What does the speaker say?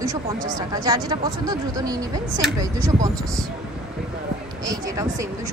250 টাকা। যার যেটা পছন্দ দ্রুত নিয়ে নেবেন, সেম প্রাইস 250। এই যেটাও সেম।